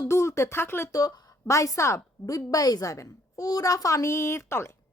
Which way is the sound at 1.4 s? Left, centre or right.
Left.